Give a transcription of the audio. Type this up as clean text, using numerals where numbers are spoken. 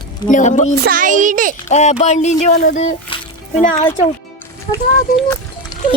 Side. വണ്ടിന്റെ വന്നത് പിന്നെ ആ.